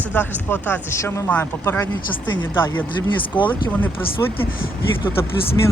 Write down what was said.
Слідах експлуатації, що ми маємо? По передній частині, да, є дрібні сколики, вони присутні, їх тут плюс-мінус.